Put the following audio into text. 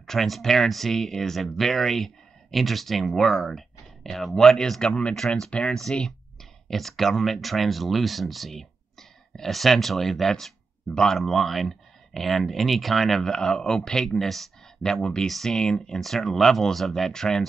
Transparency is a very interesting word. What is government transparency? It's government translucency. Essentially, that's bottom line. And any kind of opaqueness that will be seen in certain levels of that